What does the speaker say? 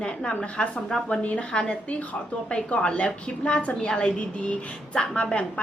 แนะนำนะคะสำหรับวันนี้นะคะเนตตี้ขอตัวไปก่อนแล้วคลิปหน้าจะมีอะไรดีๆ จะมาแบ่งปัน